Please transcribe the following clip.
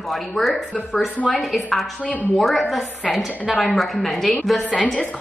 Body Works. The first one is actually more the scent that I'm recommending. The scent is